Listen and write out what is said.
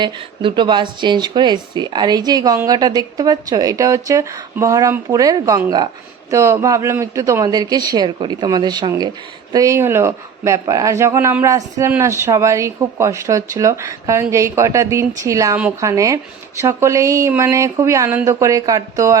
দুটো বাস চেঞ্জ করে এসেছি। আর এই যে এই গঙ্গাটা দেখতে পাচ্ছ, এটা হচ্ছে বহরমপুরের গঙ্গা। তো ভাবলাম একটু তোমাদেরকে শেয়ার করি তোমাদের সঙ্গে। তো এই হলো ব্যাপার। আর যখন আমরা আসছিলাম না, সবারই খুব কষ্ট হচ্ছিলো, কারণ যেই কয়টা দিন ছিলাম ওখানে সকলেই মানে খুবই আনন্দ করে কাটতো।